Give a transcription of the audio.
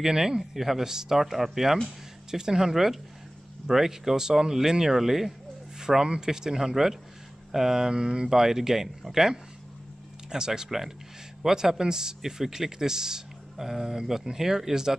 Beginning, you have a start RPM, 1500, brake goes on linearly from 1500 by the gain, okay? As I explained. What happens if we click this button here is that